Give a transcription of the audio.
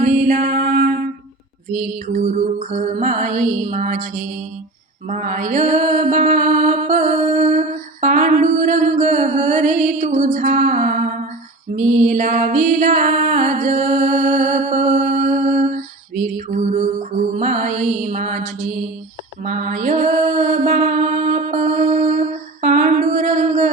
विठू रखुमाई माझे माय बाप, पांडुरंग हरी तुझा मी लाविला जप. विठू रखुमाई माझे माय बाप, पांडुरंग.